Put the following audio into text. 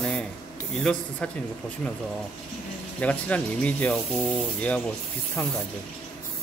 일러스트 사진 이거 보시면서 내가 칠한 이미지하고 얘하고 비슷한가 이제.